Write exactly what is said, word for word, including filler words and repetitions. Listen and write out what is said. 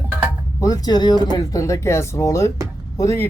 ഒരു ചെറിയൊരു മിൽട്ടന്റെ കാസറോള്, ഒരു.